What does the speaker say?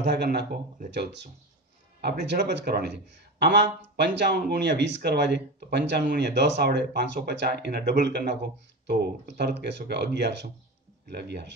અડધા કરી નાખો એટલે 1400. આપણે ઝડપ જ કરવાની છે. આમાં 55 ગુણ્યા 20 કરવા છે તો 55 ગુણ્યા 10 આવડે, 550, એના ડબલ કરી નાખો તો તરત કહેશો કે 1100, એટલે 1100.